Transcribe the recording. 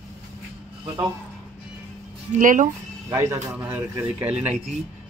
बताओ। ले लो। गाइस आज हमारे घर एक एलियन आई थी।